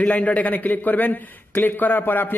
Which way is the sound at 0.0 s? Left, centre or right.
Left.